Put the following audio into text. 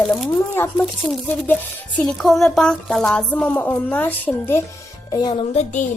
Bunu yapmak için bize bir de silikon ve bant da lazım ama onlar şimdi yanımda değil.